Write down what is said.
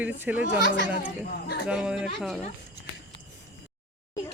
ছেলের জন্মদিন আজকে, জন্মদিনের খাওয়া দাওয়া।